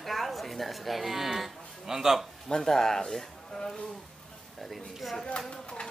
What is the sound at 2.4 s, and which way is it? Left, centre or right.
A man's voice, centre.